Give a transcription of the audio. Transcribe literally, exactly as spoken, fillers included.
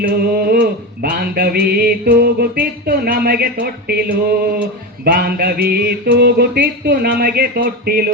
ಬಾಂಧವಿ ತೂಗುತ್ತಿತ್ತು ನಮಗೆ ತೊಟ್ಟಿಲು, ಬಾಂಧವಿ ತೂಗುತ್ತಿತ್ತು ನಮಗೆ ತೊಟ್ಟಿಲು.